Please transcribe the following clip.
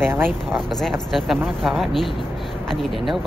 Valet park because I have stuff in my car I need. I need to know.